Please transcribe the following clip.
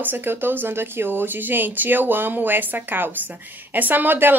Calça que eu tô usando aqui hoje, gente, eu amo essa calça. Essa modelagem.